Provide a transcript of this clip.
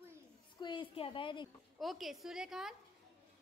Squeeze किया, very. Okay Suryakant.